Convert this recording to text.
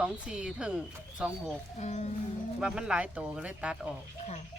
24 ถึง 26 ว่ามันหลายโตก็เลยตัดออก ค่ะ